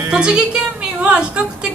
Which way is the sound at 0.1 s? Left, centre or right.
Centre.